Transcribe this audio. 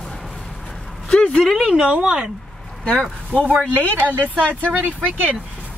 There's literally no one. There. Well, we're late, Alyssa. It's already freaking.